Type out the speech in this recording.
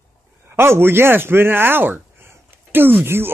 Oh, well, yeah, it's been an hour. Dude, you